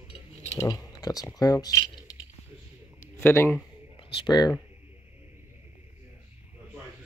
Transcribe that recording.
So, got some clamps, fitting, sprayer.